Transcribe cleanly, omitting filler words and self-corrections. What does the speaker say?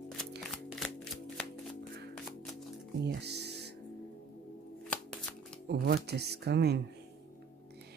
Yes. What is coming?